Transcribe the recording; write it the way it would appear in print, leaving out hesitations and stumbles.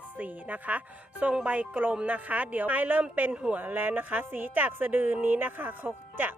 สีนะคะ ทรงใบกลมนะคะ เดี๋ยวไม้เริ่มเป็นหัวแล้วนะคะ สีจากสะดือนี้นะคะเขาจะ